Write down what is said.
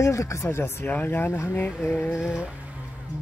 Bayıldık kısacası ya. Yani hani.